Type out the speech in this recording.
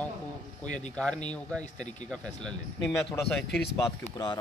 को कोई अधिकार नहीं होगा इस तरीके का फैसला लेने। नहीं, मैं थोड़ा सा फिर इस बात के ऊपर आ रहा।